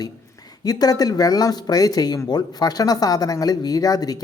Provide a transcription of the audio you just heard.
ഇത്തരത്തിൽ വെള്ളം സ്പ്രേ ചെയ്യുമ്പോൾ ഭക്ഷണ സാധനങ്ങളിൽ വീഴാതിരിക്കാൻ.